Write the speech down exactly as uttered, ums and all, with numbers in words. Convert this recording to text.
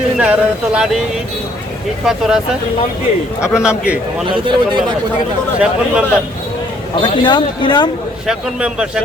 না, এরা তো লাড়ি ইট, ইট পাথর আছে। আপনার নাম কি? আমার নাম শেখন মেম্বার। আপনার কি নাম? কি নাম? শেখন মেম্বার।